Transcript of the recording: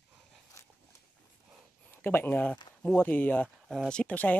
Các bạn mua thì ship theo xe.